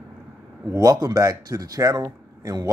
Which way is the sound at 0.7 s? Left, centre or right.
Right.